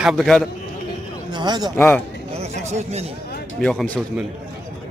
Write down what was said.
حفظك هذا. هذا 85. 185.